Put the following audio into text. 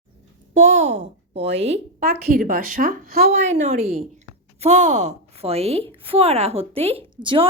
প, পয়ে পাখির বাসা হাওয়ায় নড়ে। ফ, ফয়ে ফোয়ারা হতে জল।